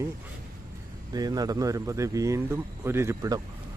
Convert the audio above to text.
ദേ നടന്നു വരുമ്പോൾ ദേ വീണ്ടും ഒരു ഇരിപ്പിടം.